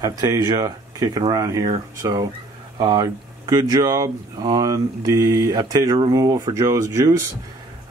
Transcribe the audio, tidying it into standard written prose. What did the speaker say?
Aiptasia kicking around here. So good job on the Aiptasia removal for Joe's Juice.